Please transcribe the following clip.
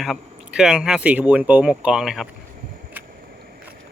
ครับ เครื่อง 54ขบวนโปรหมกกองนะครับ